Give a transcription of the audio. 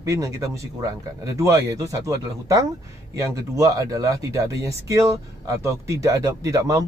Yang kita mesti kurangkan. Ada dua, yaitu satu adalah hutang, yang kedua adalah tidak adanya skill atau tidak mampu.